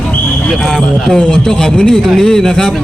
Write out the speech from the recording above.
หัวโปเจ้าของพื้นที่ตรงนี้นะครับ